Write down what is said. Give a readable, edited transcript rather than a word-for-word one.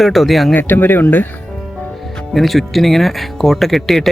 കേട്ടോ, ഇത് അങ്ങേറ്റം വരെ ഉണ്ട്. ഇങ്ങനെ ചുറ്റിനിങ്ങനെ കോട്ട കെട്ടിയിട്ട്.